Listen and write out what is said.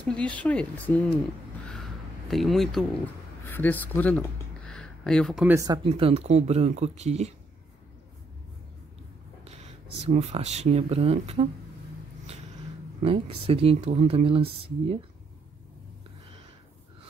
Lixo eles, não tenho muito frescura não. Aí eu vou começar pintando com o branco aqui. Essa é uma faixinha branca, né? Que seria em torno da melancia.